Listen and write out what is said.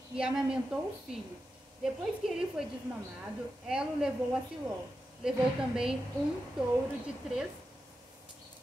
E amamentou o filho. Depois que ele foi desmamado, ela o levou a Siló. Levou também um touro de 3.